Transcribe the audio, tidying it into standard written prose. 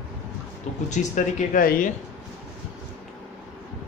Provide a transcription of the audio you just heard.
तो कुछ इस तरीके का है ये।